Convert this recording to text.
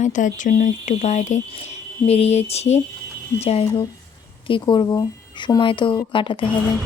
তার জন্য একটু বাইরে বেরিয়েছি। যাই হোক, কী করব, সময় তো কাটাতে হবে।